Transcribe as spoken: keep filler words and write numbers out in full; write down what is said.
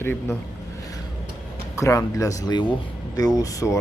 Потрібно. Кран для зливу Д У сорок.